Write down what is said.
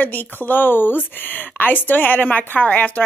The clothes I still had in my car after